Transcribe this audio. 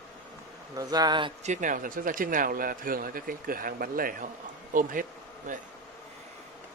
Nó ra chiếc nào, sản xuất ra chiếc nào là thường là các cái cửa hàng bán lẻ họ ôm hết. Đấy.